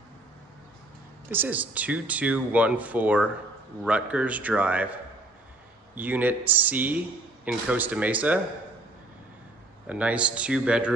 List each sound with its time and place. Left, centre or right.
1.3 s speech: centre
5.9 s speech: centre
9.8 s speech: centre